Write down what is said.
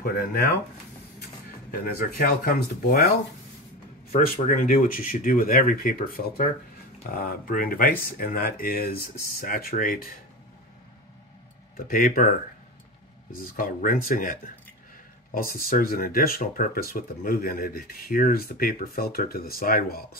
Put in now. And as our kettle comes to boil, first we're going to do what you should do with every paper filter brewing device, and that is saturate the paper. This is called rinsing it. Also serves an additional purpose with the Moogk, it adheres the paper filter to the sidewalls.